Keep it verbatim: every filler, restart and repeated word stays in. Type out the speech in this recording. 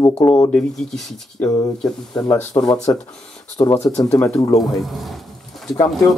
Okolo devět tisíc, tenhle sto dvacet, sto dvacet centimetrů dlouhý. Říkám, tyjo,